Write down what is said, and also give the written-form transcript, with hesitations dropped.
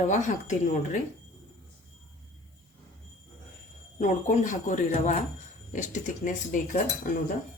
ರವೆ ಹಾಕ್ತೀನಿ ನೋಡ್ರಿ. ನೋಡ್ಕೊಂಡು ಹಾಕೋರಿ ರವೆ ಎಷ್ಟು ತಿಕ್ನೆಸ್ ಬೇಕು ಅನ್ನೋದು.